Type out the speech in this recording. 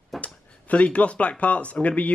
For the gloss black parts, I'm going to be